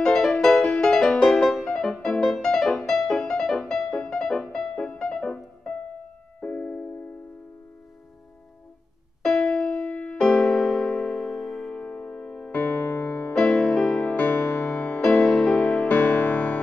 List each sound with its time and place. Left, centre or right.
0.0 s music: centre
9.2 s music: left
12.5 s music: left
13.3 s music: left
14.1 s music: left; by 15.9 s centre
15.9 s music: left